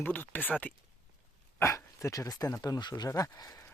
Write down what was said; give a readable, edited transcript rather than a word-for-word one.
Будуть писати. Це через те, напевно, що жара.